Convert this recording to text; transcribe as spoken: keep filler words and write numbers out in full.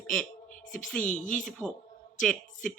เอ็ด สิบสี่ ยี่สิบหก เจ็ด สิบ